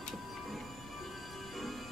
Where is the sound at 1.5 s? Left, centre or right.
Centre.